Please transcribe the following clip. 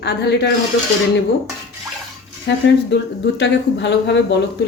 আধা লিটারের মতো করে নেব। হ্যাঁ ফ্রেন্ডস, দুধটাকে খুব ভালোভাবে বলক তুলে।